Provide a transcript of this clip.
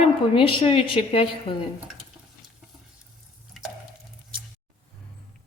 Помішуючи 5 хвилин.